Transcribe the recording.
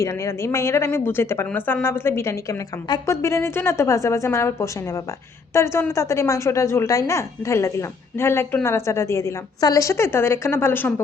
বিরিয়ানি রাঁধি। মাইয়ের আমি বুঝাইতে পারবো না, চাল না বাজলে বিরিয়ানি কেমনে খামো। এক পদ বিরিয়ানির জন্য এত ভাজা ভাজা আমার আবার পোষায় না বাবা। তার জন্য তাড়াতাড়ি মাংসটা ঝোলটাই না ঢাইলা দিলাম, ঢাইলা একটু নাড়াচাড়া দিয়ে দিলাম। চালের সাথে তাদের একখানা ভালো সম্পর্ক।